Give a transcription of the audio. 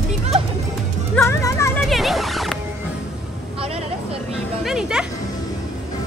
No, no, no, no, no, vieni. Allora adesso arriva. Venite.